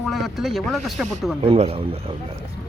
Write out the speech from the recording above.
உலகத்தில் எவ்வளோ கஷ்டப்பட்டு வந்தேன். உண்மைதான் உண்மைதான் உண்மைதான்.